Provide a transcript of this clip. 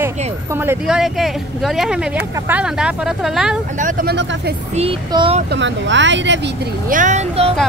Como les digo de que Gloria se me había escapado, andaba por otro lado. Andaba tomando cafecito, tomando aire, vitrineando.